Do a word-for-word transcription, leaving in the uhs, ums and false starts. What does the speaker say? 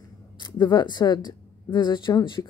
The vet said there's a chance she